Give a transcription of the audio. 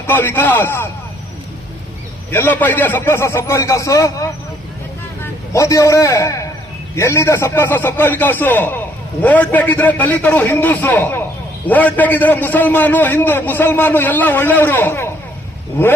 ಸಬ್ಕಾ ವಿಕಾಸ್. ಎಲ್ಲಪ್ಪ ಇದೆಯಾ ಸಬ್ಕಾ ಸಾಥ್ ಸಬ್ಕಾ ವಿಕಾಸ್? ಮೋದಿ ಅವರೇ, ಎಲ್ಲಿದೆ ಸಬ್ಕಾ ಸಾಥ್ ಸಬ್ಕಾ ವಿಕಾಸ್? ವೋಟ್ ಬೇಕಿದ್ರೆ ದಲಿತರು ಹಿಂದೂಸು, ವೋಟ್ ಬೇಕಿದ್ರೆ ಮುಸಲ್ಮಾನು ಹಿಂದೂ, ಮುಸಲ್ಮಾನು ಎಲ್ಲ ಒಳ್ಳೆಯವರು.